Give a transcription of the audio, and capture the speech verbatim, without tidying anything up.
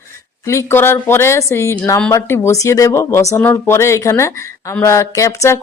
Click করার পরে সেই নাম্বারটি বসিয়ে দেব। বসানোর পরে এখানে আমরা ক্যাপচা।